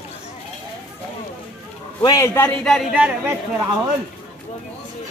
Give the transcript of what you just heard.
वे इधर इधर इधर, वे राहुल।